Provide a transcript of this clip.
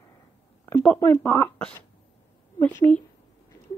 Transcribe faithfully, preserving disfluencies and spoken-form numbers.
I bought my box with me.